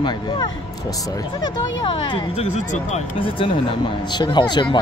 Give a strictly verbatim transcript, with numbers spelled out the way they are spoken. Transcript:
买的。哇塞，这个都有哎。你这个是真爱，那是真的很难买。签好先买。